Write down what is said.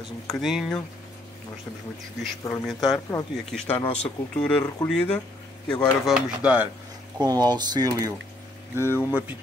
Mais um bocadinho. Nós temos muitos bichos para alimentar. Pronto, e aqui está a nossa cultura recolhida. E agora vamos dar, com o auxílio de uma